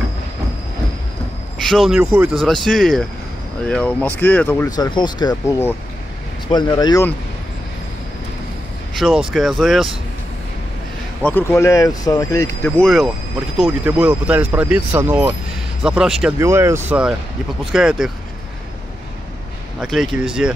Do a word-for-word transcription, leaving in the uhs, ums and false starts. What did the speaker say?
Shell не уходит из России. Я в Москве, это улица Ольховская, полуспальный район, Шелловская АЗС. Вокруг валяются наклейки Teboil. Маркетологи Teboil пытались пробиться, но заправщики отбиваются, не подпускают их. Наклейки везде.